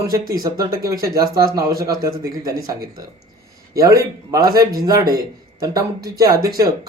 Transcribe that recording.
शक्ती 70%पेक्षा जास्त असणं आवश्यक असल्याचं देखील त्यांनी सांगितलं. यावेळी बाळासाहेब झिंजार्डे, तंटामुक्तीचे अध्यक्ष.